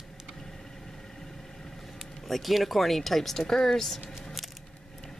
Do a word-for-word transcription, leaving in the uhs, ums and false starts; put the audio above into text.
Like unicorny type stickers.